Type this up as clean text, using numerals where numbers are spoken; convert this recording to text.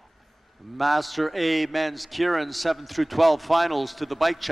Master A men's Keirin 7 through 12 finals to the bike check.